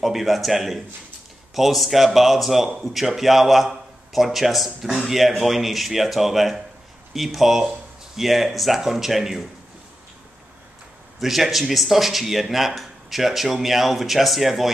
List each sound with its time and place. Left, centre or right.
0.0 s speech: centre
11.1 s speech: centre